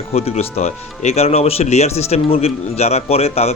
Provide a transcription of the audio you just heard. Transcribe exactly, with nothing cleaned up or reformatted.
ক্ষতিগ্রস্ত হয়। এই কারণে অবশ্যই লেয়ার সিস্টেম মুরগি যারা করে তাদের।